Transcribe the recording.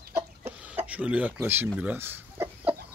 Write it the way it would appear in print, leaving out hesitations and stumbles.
Şöyle yaklaşayım biraz.